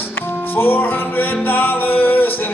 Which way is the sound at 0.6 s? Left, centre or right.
Left.